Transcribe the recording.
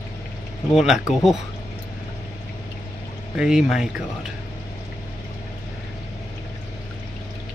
It won't let go. Oh my god.